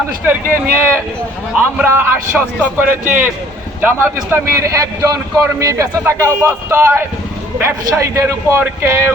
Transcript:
মানুষদেরকে নিয়ে আমরা আশ্বস্ত করেছি, জামাত ইসলামীর একজন কর্মী বেঁচে থাকা অবস্থায় ব্যবসায়ীদের উপর কেউ।